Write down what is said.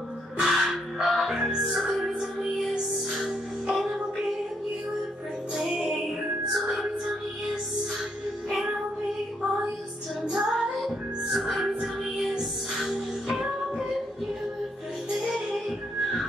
So baby, tell me yes, and I will give you everything. So baby, tell me yes, and I will be all yours tonight. So baby, tell me yes, and I will give you everything.